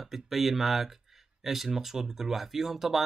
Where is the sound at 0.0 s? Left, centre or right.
Centre.